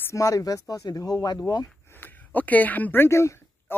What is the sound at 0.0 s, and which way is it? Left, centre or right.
Speech, left.